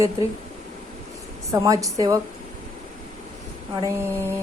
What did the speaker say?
समाजसेवक आणि.